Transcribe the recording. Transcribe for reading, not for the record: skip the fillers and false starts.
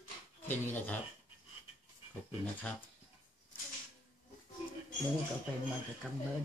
แค่นี้นะครับ ขอบคุณนะครับ นี่ก็เป็นมันจะกำเนิด